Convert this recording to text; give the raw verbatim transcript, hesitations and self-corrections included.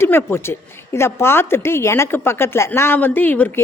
போச்சு. இதை பார்த்துட்டு எனக்கு பக்கத்தில் நான் வந்து இவருக்கு.